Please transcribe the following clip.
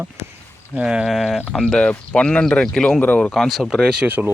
அந்த 12.5 கிலோங்கிற ஒரு concept ratio சொல்லுவோம்.